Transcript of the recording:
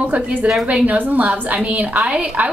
Cookies that everybody knows and loves. I mean, I